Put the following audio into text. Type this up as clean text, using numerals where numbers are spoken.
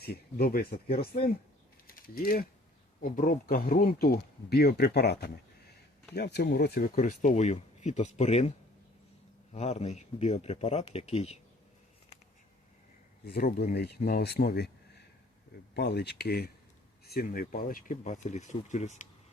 До висадки рослин є обробка ґрунту біопрепаратами. Я в цьому році використовую фітоспорин, гарний біопрепарат, який зроблений на основі палички, сінної палички Bacillus subtilis.